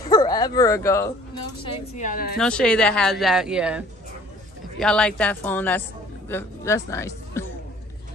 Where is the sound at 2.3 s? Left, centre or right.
Centre.